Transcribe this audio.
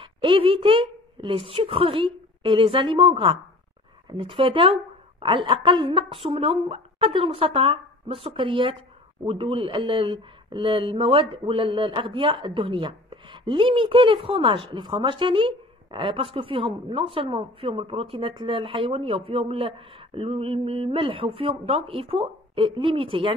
Éviter les sucreries et les aliments gras. نتفاداو على الأقل نقصوا منهم قدر المستطاع من السكريات والمواد ولا الأغذية الدهنية. Limiter les fromages. Les fromages تاني parce que فيهم non seulement فيهم البروتينات الحيوانية وفيهم الملح وفيهم، donc il faut limiter. يعني.